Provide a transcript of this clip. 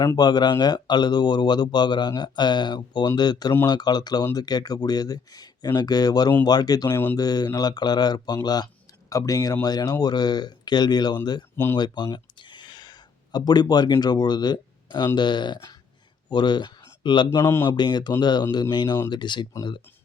வரன் பார்க்குறாங்க அல்லது ஒரு வது பார்க்குறாங்க. இப்போ வந்து திருமண காலத்தில் வந்து கேட்கக்கூடியது, எனக்கு வரும் வாழ்க்கை துணை வந்து நல்லா கலராக இருப்பாங்களா அப்படிங்கிற மாதிரியான ஒரு கேள்விகளை வந்து முன் வைப்பாங்க. அப்படி பார்க்கின்ற பொழுது அந்த ஒரு லக்னம் அப்படிங்கிறது வந்து அதை வந்து மெயினாக வந்து டிசைட் பண்ணுது.